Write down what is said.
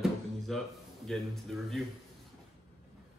Open these up, get into the review.